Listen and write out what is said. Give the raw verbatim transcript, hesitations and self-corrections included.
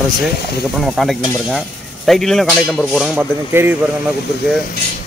Address, அதுக்கப்புறம் நம்ம contact நம்பருங்க. டைட்டிலையும் contact number போடுறாங்க, பார்த்துங்க. கேரியர் பாருங்க, மாதிரி கொடுத்துருக்கு.